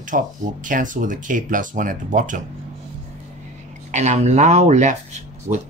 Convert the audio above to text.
Top will cancel with the k plus 1 at the bottom. And I'm now left with